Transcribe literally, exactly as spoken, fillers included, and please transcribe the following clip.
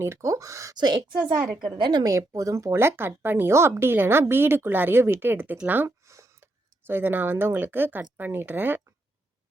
பண்ணியிருக்கோம். ஸோ எக்ஸஸாக இருக்கிறத நம்ம எப்போதும் போல் கட் பண்ணியோ அப்படி இல்லைன்னா பீடுக்குள்ளாரையோ விட்டு எடுத்துக்கலாம். ஸோ இதை நான் வந்து உங்களுக்கு கட் பண்ணிடுறேன்.